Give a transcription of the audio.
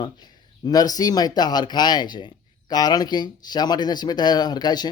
નરસિંહ મહેતા હરખાય છે કારણ કે, શા માટે નરસિંહ મહેતા હરખાય છે?